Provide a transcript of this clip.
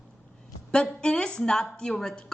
But it is not theoretical.